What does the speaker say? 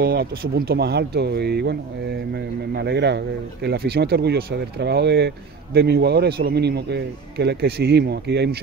A su punto más alto y bueno, me alegra que la afición esté orgullosa del trabajo de mis jugadores, eso es lo mínimo que exigimos. Aquí hay mucha